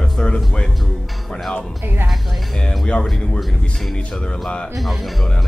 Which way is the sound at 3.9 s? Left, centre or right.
Centre.